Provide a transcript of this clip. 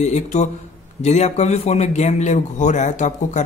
एक तो यदि आपका भी फ़ोन में गेम लैग हो रहा है तो आपको।